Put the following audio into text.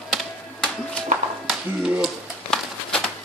Yep.